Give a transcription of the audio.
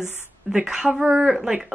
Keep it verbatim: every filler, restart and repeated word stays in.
The cover, like,